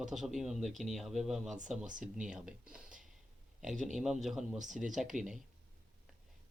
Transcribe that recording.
কথা সব ইমামদেরকে নিয়ে হবে বা মাদ্রাসা মসজিদ নিয়ে হবে। একজন ইমাম যখন মসজিদে চাকরি নেয়,